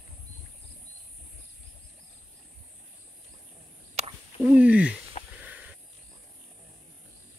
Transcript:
Ui.